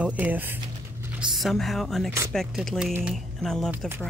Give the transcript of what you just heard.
If somehow unexpectedly, and I love the variety.